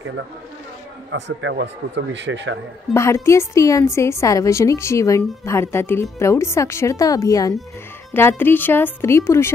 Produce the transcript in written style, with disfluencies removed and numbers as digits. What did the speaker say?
केलं, असं त्या वास्तूचं विशेष आहे. भारतीय स्त्रियांचे सार्वजनिक जीवन, भारतातील प्रौढ साक्षरता अभियान, रात्रीच्या स्त्री पुरुष.